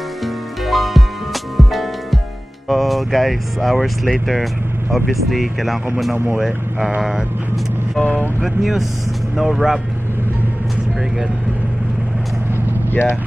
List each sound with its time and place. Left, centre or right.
0.2 s music: centre
2.7 s speech: centre
8.0 s speech: left
8.4 s speech: centre
13.0 s speech: left